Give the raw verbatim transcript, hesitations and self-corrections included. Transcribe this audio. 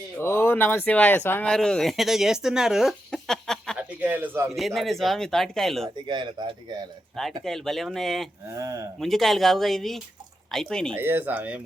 ఓ నమ శివాయ. స్వామివారు ఏదో చేస్తున్నారు. తాటికాయలు స్వామి. ఇదేంటండి స్వామి, తాటికాయలు? తాటికాయలు, తాటికాయలు. తాటికాయలు భలే ఉన్నాయే. ఆ. ముంజికాయలు కావుగా ఇవి, అయిపోయినాయి. అయ్యే స్వామి.